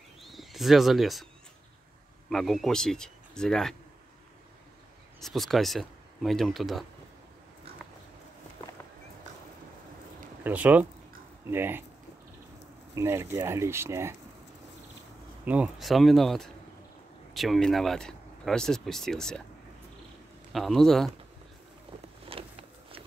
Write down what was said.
Ты зря залез. Могу кусить. Зря. Спускайся. Мы идем туда. Хорошо? Не. Энергия лишняя. Ну, сам виноват. В чем виноват? Просто спустился. А, ну да.